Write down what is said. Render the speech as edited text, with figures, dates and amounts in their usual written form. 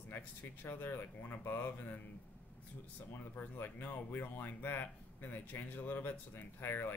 Next to each other, like one above, and then one of the persons like, no, we don't like that. Then they changed it a little bit, so the entire like